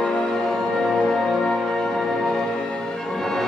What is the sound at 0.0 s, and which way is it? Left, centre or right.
Music, centre.